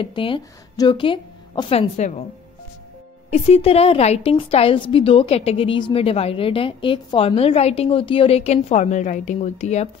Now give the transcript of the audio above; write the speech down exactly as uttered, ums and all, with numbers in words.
हैं जो कि ऑफेंसिव हों। इसी तरह राइटिंग स्टाइल्स भी दो कैटेगरीज में डिवाइडेड हैं, एक फॉर्मल राइटिंग होती है और एक इनफॉर्मल राइटिंग होती है। अब।